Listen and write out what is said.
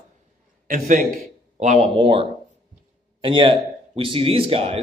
and think, well, I want more. And yet we see these guys.